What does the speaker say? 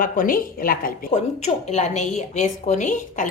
కొని ఇలా కలిపి కొంచెం ఇలా నెయ్యి వేసుకొని.